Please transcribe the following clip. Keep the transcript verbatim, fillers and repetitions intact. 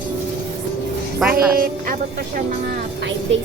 Baka Kahit abot pa siya mga five days.